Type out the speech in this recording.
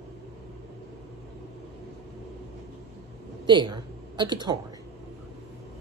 There, a guitar.